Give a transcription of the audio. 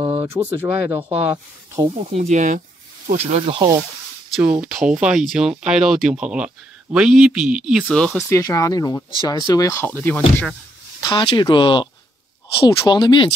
除此之外的话，头部空间坐直了之后，就头发已经挨到顶棚了。唯一比奕泽和 CHR 那种小 SUV 好的地方就是，它这个后窗的面积。